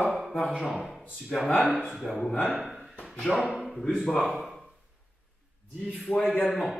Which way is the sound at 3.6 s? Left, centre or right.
Centre.